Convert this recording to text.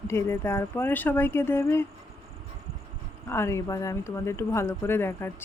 ঢেলে তারপরে সবাইকে দেবে। আর এবার আমি তোমাদের একটু ভালো করে দেখাচ্ছি।